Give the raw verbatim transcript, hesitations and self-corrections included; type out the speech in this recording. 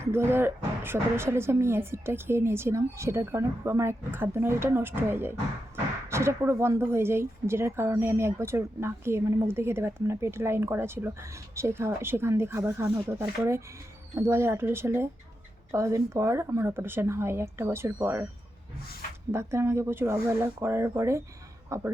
দু হাজার সতেরো সালে যে আমি অ্যাসিডটা খেয়ে নিয়েছিলাম, সেটার কারণে পুরো আমার এক খাদ্যনালীটা নষ্ট হয়ে যায়, সেটা পুরো বন্ধ হয়ে যায়, যেটার কারণে আমি এক বছর না খেয়ে, মানে মুখ দিয়ে খেতে পারতাম না, পেটে লাইন করা ছিল, সেই খাওয়া সেখান দিয়ে খাবার খাওয়ানো হতো। তারপরে দু হাজার আঠেরো সালে ততদিন পর আমার অপারেশান হয়, একটা বছর পর। ডাক্তার আমাকে প্রচুর অবহেলা করার পরে অপারেশন।